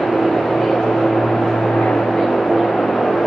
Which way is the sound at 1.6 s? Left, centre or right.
Left.